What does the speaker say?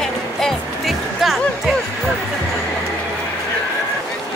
Tik, tak, tik.